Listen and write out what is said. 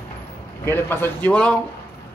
¿Qué le pasó a Chichibolón?